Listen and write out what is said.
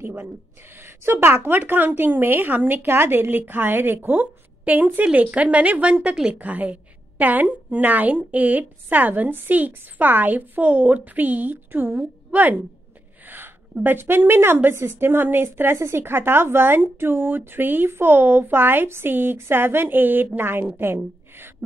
1। So backward counting में हमने क्या लिखा है, देखो 10 से लेकर मैंने 1 तक लिखा है। 10 9 8 7 6 5 4 3 2 1। बचपन में नंबर सिस्टम हमने इस तरह से सीखा था, 1 2 3 4 5 6 7 8 9 10।